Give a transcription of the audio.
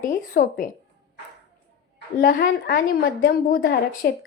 सोपे. लहान आणि मध्यम भूधारक.